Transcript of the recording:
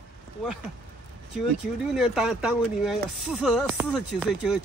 我96年单位里面40几岁就。